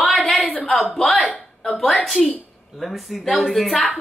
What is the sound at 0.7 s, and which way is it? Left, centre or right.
Speech, centre.